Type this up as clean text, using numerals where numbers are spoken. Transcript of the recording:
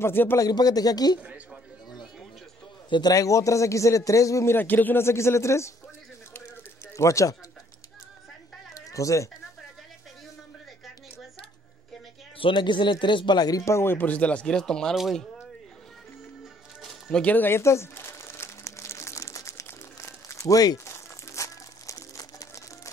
Pastillas para la gripa que te dejé aquí? Te traigo otras XL3, güey. Mira, ¿quieres unas XL3? Guacha. José. Son XL3 para la gripa, güey, por si te las quieres tomar, güey. ¿No quieres galletas? Güey.